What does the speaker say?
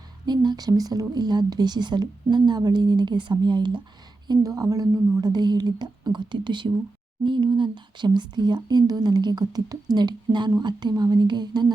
ನಿನ್ನ ಕ್ಷಮಿಸಲು ಇಲ್ಲ ದ್ವೇಷಿಸಲು ನನ್ನ ಬಳಿ ನಿನಗೆ ಸಮಯ ಇಲ್ಲ ಎಂದು ಅವಳನ್ನು ನೋಡದೆ ಹೇಳಿದ್ದ. ಗೊತ್ತಿತ್ತು ಶಿವು. ನೀನು ನನ್ನ ಕ್ಷಮಿಸ್ತೀಯ ಎಂದು ನನಗೆ ಗೊತ್ತಿತ್ತು. ನಡಿ, ನಾನು ಅತ್ತೆ ಮಾವನಿಗೆ ನನ್ನ.